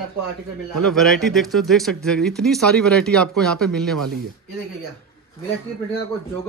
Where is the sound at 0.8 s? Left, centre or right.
Centre.